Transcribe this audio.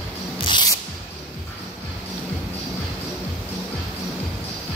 (no speech)